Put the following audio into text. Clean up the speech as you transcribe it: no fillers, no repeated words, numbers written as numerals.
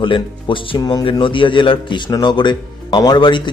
হলেন পশ্চিমবঙ্গের নদিয়া জেলার কৃষ্ণনগরে। মামার বাড়িতে।